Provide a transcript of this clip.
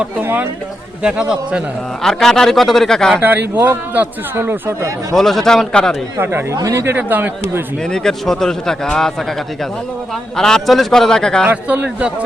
বর্তমান দেখা যাচ্ছে না। আর কাটারি কত করে কাকা? কাটারি ভোগ যাচ্ছে 1600 টাকা। 1600 টাকা কাটারি। কাটারি মিনিকেটের দাম একটু বেশি। মিনিকেট 1700 টাকা। আচ্ছা কাকা ঠিক আছে। আর 48 কত যায় কাকা? 48 যাচ্ছে।